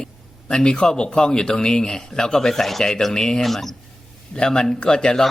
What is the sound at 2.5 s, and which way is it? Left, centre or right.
Speech, centre.